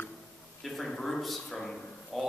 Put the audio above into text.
Different groups from all